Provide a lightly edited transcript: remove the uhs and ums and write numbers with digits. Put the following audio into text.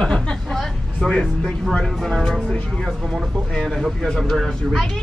What? So yes, thank you for riding with us on our rail station. You guys have been wonderful, and I hope you guys have a great rest of your week.